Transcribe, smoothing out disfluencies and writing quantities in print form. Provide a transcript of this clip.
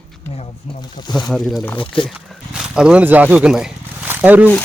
അറിയില്ലല്ലേ? Okay. അതുപോലെ തന്നെ Jack വെക്കുന്നത് ആ ഒരു.